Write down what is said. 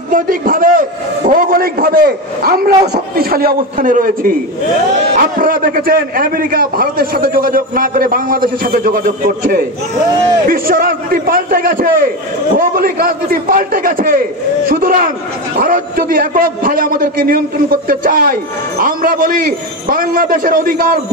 রাজনৈতিকভাবে, ভৌগোলিকভাবে আমরাও শক্তিশালী অবস্থানে রয়েছি। আপনারা দেখেছেন আমেরিকা ভারতের সাথে যোগাযোগ না করে বাংলাদেশের সাথে যোগাযোগ করছে। বিশ্ব রাজনীতি পাল্টে গেছে, ভৌগোলিক রাজনীতি পাল্টে গেছে। সুতরাং ভারত যদি এককভাবে আমাদেরকে নিয়ন্ত্রণ করতে চায়, আমরা বলি বাংলাদেশের অধিকার।